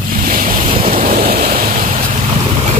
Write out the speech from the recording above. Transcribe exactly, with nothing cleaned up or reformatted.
(no speech)